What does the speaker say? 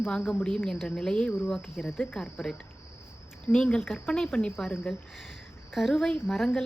வாங்க முடியும் என்ற நிலையை உருவாக்குகிறது கார்ப்பரேட். நீங்கள் கற்பனை பண்ணி பாருங்கள், கருவை மரங்கள்.